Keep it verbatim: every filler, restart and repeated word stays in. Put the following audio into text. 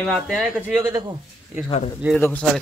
में आते हैं कछुए के, देखो ये सारे, ये देखो सारे।